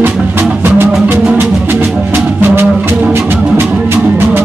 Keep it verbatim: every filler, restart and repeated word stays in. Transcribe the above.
(no speech)